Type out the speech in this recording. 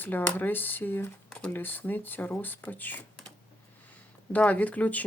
Після агресії, колісниця, розпач. Да, відключення.